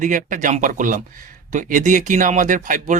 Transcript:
এদিকে একটা জাম্পার করলাম। তো এদিকে কিনা আমাদের 5 ভোল্ট।